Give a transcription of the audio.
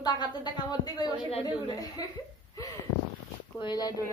তাকাতে টাকা আমার দিকে ওই পাশে ঘুরে ঘুরে। কোয়েলা।